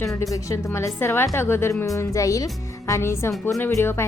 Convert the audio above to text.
Notification तुम्हाला सर्वात अगोदर मिळून जाईल आणि संपूर्ण व्हिडिओ.